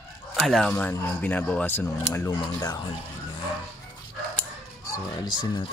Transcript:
halaman, yung binabawasan ng mga lumang dahon. Ayan. So alisin natin.